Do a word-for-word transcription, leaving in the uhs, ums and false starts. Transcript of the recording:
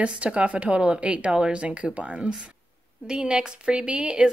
This took off a total of eight dollars in coupons. The next freebie is